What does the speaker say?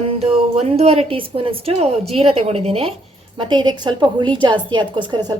1.5 tea ಸ್ಪೂನಷ್ಟು ಜೀರಾ ತಗೊಂಡಿದ್ದೀನಿ. ಮತ್ತು ಇದಕ್ಕೆ ಸ್ವಲ್ಪ ಹುಳಿ ಜಾಸ್ತಿ, ಅದಕ್ಕೋಸ್ಕರ ಸ್ವಲ್ಪ.